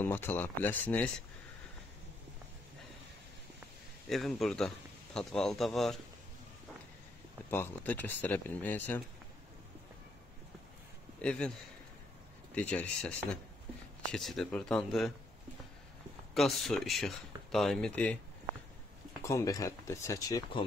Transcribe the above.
Məlumat ala biləsiniz. Evin burada podvalı da var. Bağlıdır, göstərə bilməyəcəm. Evin digər hissəsinə keçidi burdandır. Qaz, su, işıq daimidir. Kombi xətti çəkilib, kombi.